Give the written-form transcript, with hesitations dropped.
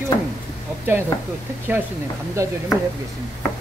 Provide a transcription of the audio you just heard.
쉬운 업장에서 또 특히 할 수 있는 감자조림을 해보겠습니다.